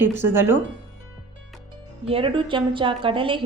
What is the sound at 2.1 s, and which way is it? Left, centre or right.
A woman's voice, centre.